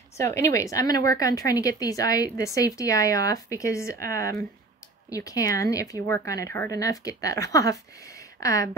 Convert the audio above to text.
So anyways, I'm going to work on trying to get the safety eye off, because you can, if you work on it hard enough, get that off. But